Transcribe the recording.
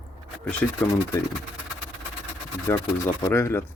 Пишіть коментарі. Дякую за перегляд.